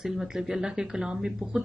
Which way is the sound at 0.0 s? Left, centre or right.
Centre.